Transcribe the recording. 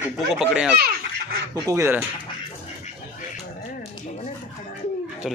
कुक्कू को पकड़े आप। कुक्कू किधर है? चलो।